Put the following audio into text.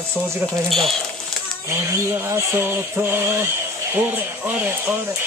掃除が大変だ。鬼は外、おれおれおれ。